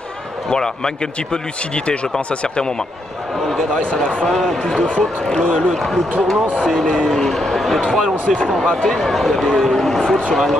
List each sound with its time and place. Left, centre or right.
0.5 s a man's voice: centre
3.7 s speech: left
4.3 s a man's voice: centre
4.8 s speech: left
6.7 s a man's voice: centre